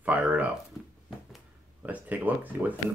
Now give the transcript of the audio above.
Fire it up. Let's take a look, see what's in the